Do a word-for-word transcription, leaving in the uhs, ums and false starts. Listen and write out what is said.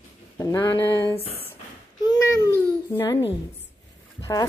Bananas. Nanny. Nannies.